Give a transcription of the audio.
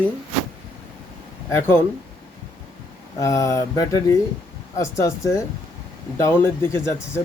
এখন ব্যাটারি আস্তে আস্তে ডাউনের দিকে যাচ্ছে।